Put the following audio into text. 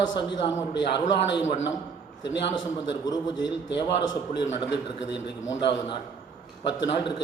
சன்னிதானருடைய அருளாணையின் வண்ணம் திருஞான சம்பந்தர் குரு பூஜையில் தேவார சொற்பொழிவு நடந்துகிட்டு இருக்குது. இன்றைக்கு மூன்றாவது நாள், 10 நாள் இருக்குது.